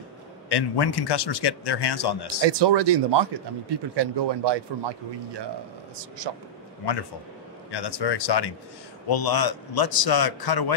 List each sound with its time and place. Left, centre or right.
0.5 s a man's voice: left
2.4 s speech: right
6.8 s a man's voice: left